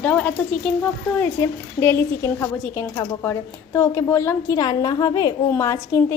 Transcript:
এত চিকেন ভক্ত হয়েছে, ডেলি চিকেন খাবো চিকেন খাবো করে। তো ওকে বললাম কি রান্না হবে, ও মাছ কিনতে।